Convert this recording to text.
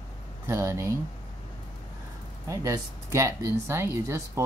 Turning. Right, there's gap inside. You just